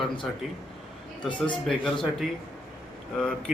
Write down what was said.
साठी तसंच बेघरसाठी.